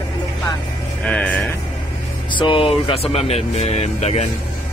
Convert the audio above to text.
Penumpang. So ukasoma muda gani?